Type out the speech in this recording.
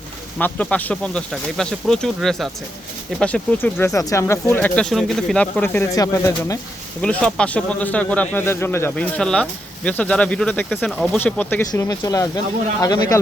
মাত্র 550 টাকা। এই পাশে প্রচুর ড্রেস আছে, এই পাশে প্রচুর ড্রেস আছে। আমরা ফুল একটা শোরুম কিন্তু ফিল আপ করে ফেলেছি আপনাদের জন্য। এগুলো সব 550 টাকা করে আপনাদের জন্য যাবে ইনশাল্লাহ। ভিউয়ার্স, যারা ভিডিওটা দেখতেছেন অবশ্যই প্রত্যেকে শোরুমে চলে আসবেন আগামীকাল।